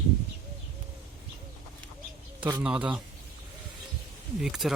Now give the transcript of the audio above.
Торнадо Віктора.